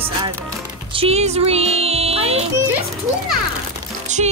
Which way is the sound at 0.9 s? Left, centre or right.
Centre.